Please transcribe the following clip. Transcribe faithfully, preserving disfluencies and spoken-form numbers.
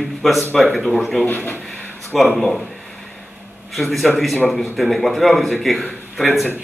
Безпеки дорожнього руху складено шістдесят вісім адміністративних матеріалів, з яких тридцять.